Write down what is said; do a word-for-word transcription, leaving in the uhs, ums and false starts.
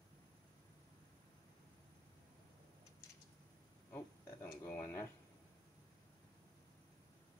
Oh, that don't go in there.